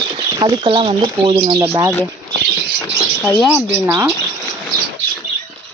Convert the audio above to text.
அதுக்கெல்லாம் வந்து போதுங்க இந்த பேகு. ஏன் அப்படின்னா.